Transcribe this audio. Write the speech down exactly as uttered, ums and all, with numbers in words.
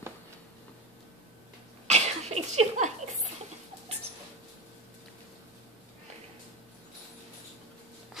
I don't think she likes it.